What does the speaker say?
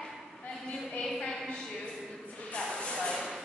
Then do A-frame shoot and see what that looks like.